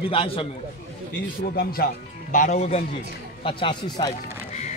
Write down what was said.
विदाई समय 30 गो गमछा, 12 गो गंजी, 85 साइज।